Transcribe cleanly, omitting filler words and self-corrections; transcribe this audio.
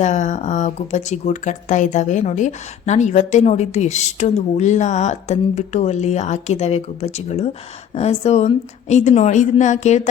ಗುಬ್ಬಚ್ಚಿ ಗೂಡು ಕಟ್ತಾ ಇದ್ದಾವೆ ನೋಡಿ. ನಾನು ಇವತ್ತೇ ನೋಡಿದ್ದು, ಎಷ್ಟೊಂದು ಹುಲ್ಲ ತಂದುಬಿಟ್ಟು ಅಲ್ಲಿ ಹಾಕಿದ್ದಾವೆ ಗುಬ್ಬಚ್ಚಿಗಳು. ಸೊ ಇದನ್ನ ಕೇಳ್ತಾ.